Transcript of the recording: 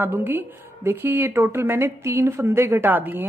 दूंगी। देखिए ये टोटल मैंने 3 फंदे घटा दिए।